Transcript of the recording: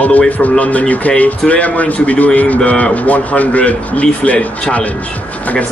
All the way from London, UK. Today I'm going to be doing the 100 leaflet challenge. I guess.